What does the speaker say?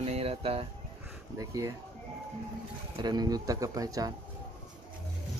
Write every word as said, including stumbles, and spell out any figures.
नहीं रहता है। देखिए रनिंग जूता का पहचान।